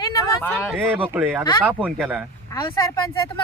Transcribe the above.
नाही ना मग? ए बकुळे, अगं का फोन केला? अहो सरपंच, तुम्हाला.